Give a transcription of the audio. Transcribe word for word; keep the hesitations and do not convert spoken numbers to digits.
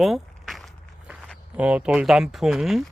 어, 돌단풍.